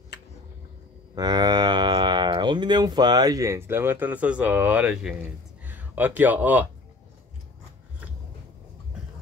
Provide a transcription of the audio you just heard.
Ah, homem nenhum faz, gente. Levantando essas horas, gente. Aqui, ó, ó.